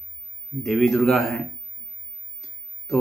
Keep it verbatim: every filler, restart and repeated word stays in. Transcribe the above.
देवी दुर्गा हैं। तो।